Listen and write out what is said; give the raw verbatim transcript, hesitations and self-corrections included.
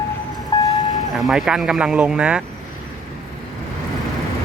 อ่าไม้กั้นกำลังลงนะ